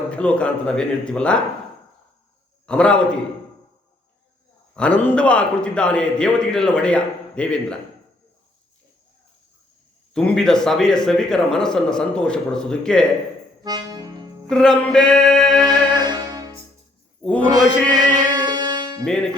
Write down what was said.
ಸ್ವರ್ಗಲೋಕ ಅಂತ ನಾವೇನು ಹೇಳ್ತೀವಲ್ಲ, ಅಮರಾವತಿ. ಆನಂದವಾಗಿ ಕುಳಿತಿದ್ದಾನೆ ದೇವತೆಗಳೆಲ್ಲ ಒಡೆಯ ದೇವೇಂದ್ರ. ತುಂಬಿದ ಸಭೆಯ ಸಭಿಕರ ಮನಸ್ಸನ್ನು ಸಂತೋಷಪಡಿಸೋದಕ್ಕೆ ರಂಬೆ, ಊರ್ವಶಿ, ಮೇನಕೆ.